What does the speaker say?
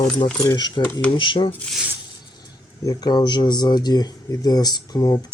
Одна кришка інша, яка вже ззаді йде з кнопкою.